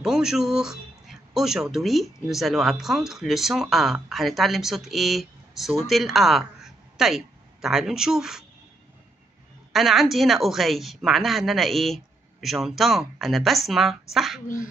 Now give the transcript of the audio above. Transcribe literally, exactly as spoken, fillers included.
Bonjour. Aujourd'hui, nous allons apprendre le son A. هنتعلم صوت إيه؟ صوت ال A. طيب تعالوا نشوف. أنا عندي هنا oreille، معناها إن أنا إيه؟ J'entends، أنا بسمع، صح؟